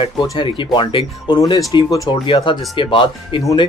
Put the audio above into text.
head coach हैं Ricky Ponting, उन्होंने इस टीम को छोड़ दिया था, जिसके बाद इन्होंने